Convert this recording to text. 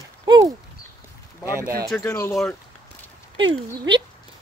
Woo! Barbecue chicken alert.